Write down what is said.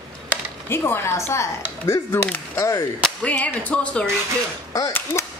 He going outside. This dude, hey. We ain't having Toy Story up here. Hey, look.